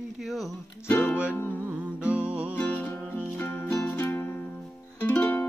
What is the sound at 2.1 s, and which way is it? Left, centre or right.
Music, centre.